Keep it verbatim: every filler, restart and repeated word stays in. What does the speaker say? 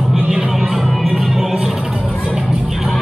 Make it bounce up, make it bounce up, make it bounce.